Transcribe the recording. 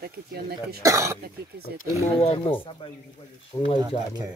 Itt jönnek és nekik ezért. Imo wa mo. Ngai cha mo.